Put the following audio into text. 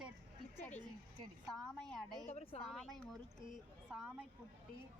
கிச்சடி, சாமை அடை, சாமை முறுக்கு, சாமை புட்டு.